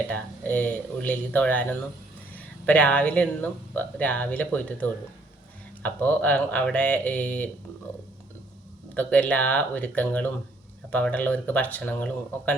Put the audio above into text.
കേട്ടാ ഉള്ളിൽ തൊഴാനൊന്നും. അപ്പോൾ രാവിലെ എന്നും രാവിലെ പോയിട്ട് തൊഴും. അപ്പോൾ അവിടെ ഇതൊക്കെ എല്ലാ ഒരുക്കങ്ങളും, അപ്പോൾ അവിടെ ഉള്ളവർക്ക് ഭക്ഷണങ്ങളും ഒക്കെ.